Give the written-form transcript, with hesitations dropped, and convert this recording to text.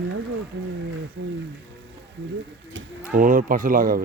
ওনার পাশে লাগাবে।